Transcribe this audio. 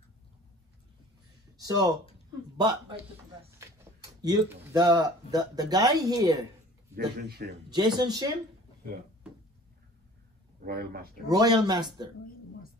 So, but you the guy here, Jason Shim. Jason Shim, Yeah. Royal Master. Royal Master.